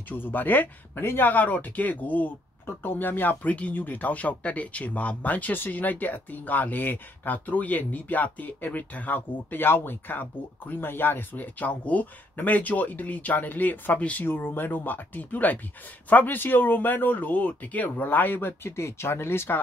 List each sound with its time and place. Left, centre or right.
0.1 s speech: left
14.2 s speech: left